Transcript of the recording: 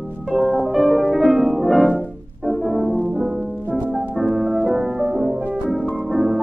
(no speech)